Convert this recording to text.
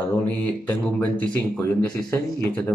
Adoni tengo un 25 y un 16 y este tengo